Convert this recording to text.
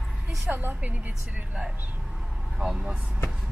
İnşallah beni geçirirler. Kalmazsın.